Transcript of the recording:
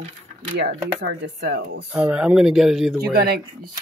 Yeah, these are the cells. All right, I'm gonna get it either way.